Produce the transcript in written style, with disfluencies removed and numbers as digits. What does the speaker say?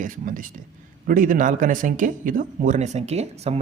ಸಂಬಂಧಿಸಿದೆ. ನೋಡಿ, ಇದು ನಾಲ್ಕನೇ ಸಂಖ್ಯೆ, ಇದು ಮೂರನೇ ಸಂಖ್ಯೆಗೆ ಸಂಬಂಧಿಸಿದೆ.